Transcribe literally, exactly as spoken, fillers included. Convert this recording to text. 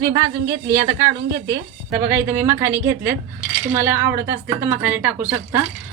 मी भाजून घेतली, आता काढून घेते. तर बघा, इथं मी मखाने घेतलेत. तुम्हाला आवडत असतील तर मखाने टाकू शकता.